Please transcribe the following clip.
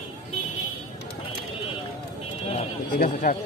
ঠিক আছে, থাক।